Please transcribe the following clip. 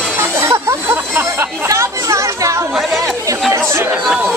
He's on the right now.